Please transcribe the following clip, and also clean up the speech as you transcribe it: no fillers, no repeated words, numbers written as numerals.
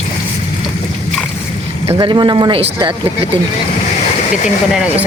Tanggalin mo na muna yung isda at bitbitin. Bitbitin ko na lang isa.